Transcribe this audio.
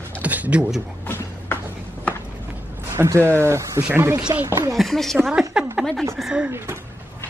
حطه جوا جوا. انت وش عندك؟ أنا جاي كذا اتمشى وراكم ما أدري إيش أسوي.